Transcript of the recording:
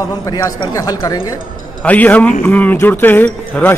हम प्रयास करके हल करेंगे। आइए हम जुड़ते हैं।